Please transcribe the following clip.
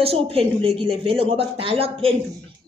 Sewuphendulekile vele ngoba kudala kuphendula.